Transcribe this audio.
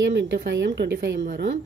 M into 5m 25m வரும்.